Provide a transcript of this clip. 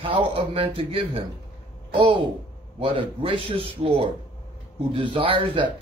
Power of men to give him. Oh, what a gracious Lord, who desires that